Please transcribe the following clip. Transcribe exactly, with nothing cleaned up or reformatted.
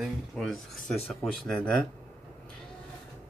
O'z hissasi qo'shiladi.